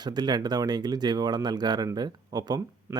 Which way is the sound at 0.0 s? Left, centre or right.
Centre.